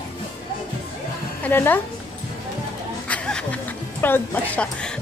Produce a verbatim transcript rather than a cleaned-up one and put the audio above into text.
Ano na? Proud pa siya.